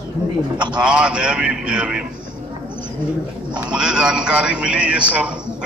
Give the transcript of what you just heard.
हाँ, जय भीम, जय भीम। मुझे जानकारी मिली ये सब।